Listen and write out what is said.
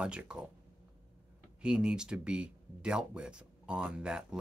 Logical. He needs to be dealt with on that